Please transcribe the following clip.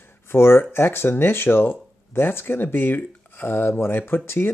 For x initial, that's going to be, when I put t